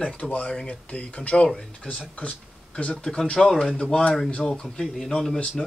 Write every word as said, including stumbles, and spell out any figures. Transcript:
The wiring at the controller end, because because because at the controller end the wiring is all completely anonymous. No,